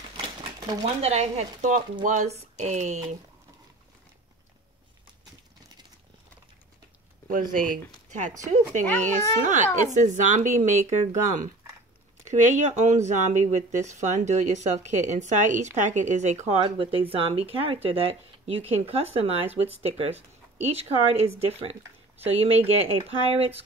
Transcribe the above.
The one that I had thought was a tattoo thingy. It's not. It's a Zombie Maker gum. Create your own zombie with this fun do-it-yourself kit. Inside each packet is a card with a zombie character that you can customize with stickers. Each card is different. So you may get a pirate,